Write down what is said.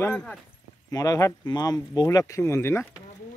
মরাঘাট মা বহুলাক্ষী মন্দির না?